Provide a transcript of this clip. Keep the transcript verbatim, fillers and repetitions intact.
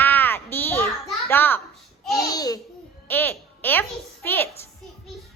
R D dog E egg F fish.